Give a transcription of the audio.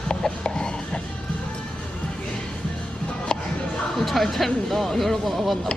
잘 자른다. 여러 번 와봤나 봐.